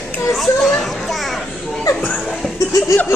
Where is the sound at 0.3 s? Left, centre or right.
Centre.